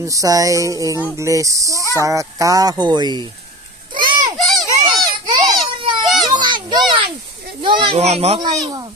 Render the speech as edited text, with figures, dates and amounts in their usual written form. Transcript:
Unsay English sa kahoy? Dungan, dungan. Dungan mo? Dungan mo.